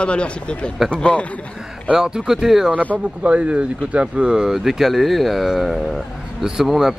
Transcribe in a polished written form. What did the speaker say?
Malheur, s'il te plaît. Bon, alors tout le côté, on n'a pas beaucoup parlé du côté un peu décalé, de ce monde un